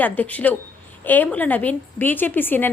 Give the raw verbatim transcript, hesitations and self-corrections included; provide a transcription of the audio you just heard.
అధ్యక్షులు ఏముల Naveen, BJP senior.